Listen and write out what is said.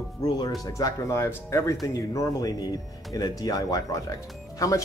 Rulers, X-Acto knives, everything you normally need in a DIY project. How much